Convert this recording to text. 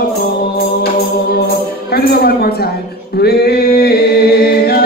More. Can I do that one more time? Bring.